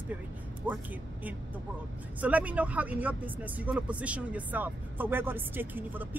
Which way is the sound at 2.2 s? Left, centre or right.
Centre.